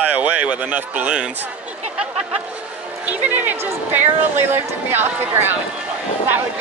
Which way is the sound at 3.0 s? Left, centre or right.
Right.